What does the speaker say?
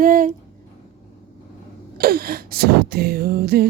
Sote.